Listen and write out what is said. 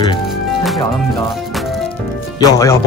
편식 안 합니다. 야, 야.